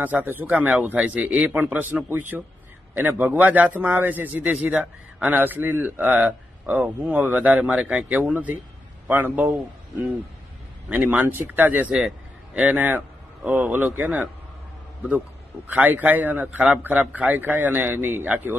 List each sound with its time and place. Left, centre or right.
0.0 s a man's voice: right
10.9 s a man's voice: right